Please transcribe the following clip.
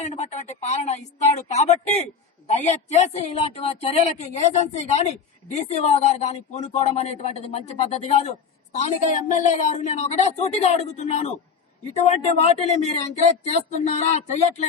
పాలన ఇస్తాడు. కాబట్టి దయచేసి ఇలాంటి చర్యలకి ఏజెన్సీ గాని డీసీఓ గారు గాని పూనుకోవడం అనేటువంటిది మంచి పద్ధతి కాదు. స్థానిక ఎమ్మెల్యే గారు, నేను ఒకటే సూటిగా అడుగుతున్నాను, ఇటువంటి వాటిని మీరు ఎంకరేజ్ చేస్తున్నారా చేయట్లేదు?